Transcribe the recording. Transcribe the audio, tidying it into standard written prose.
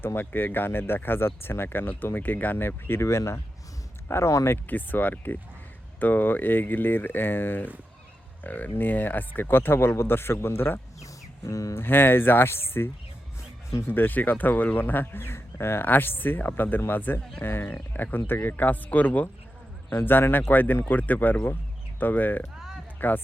তোমাকে গানে দেখা যাচ্ছে না কেন, তুমি কি গানে ফিরবে না, আর অনেক কিছু আর কি। তো এইগুলির নিয়ে আজকে কথা বলবো দর্শক বন্ধুরা। হ্যাঁ, এই যে আসছি, বেশি কথা বলবো না, আসছি আপনাদের মাঝে। এখন থেকে কাজ করব, জানি না কয়দিন করতে পারবো, তবে কাজ।